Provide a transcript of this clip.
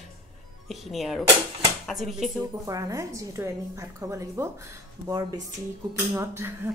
এইখিনিয়ে আৰু আজি বিশেষ একো কৰা নাই, যিহেতু এমিক ভাত খুৱাব লাগিব। বৰ বেছি কুকিঙত।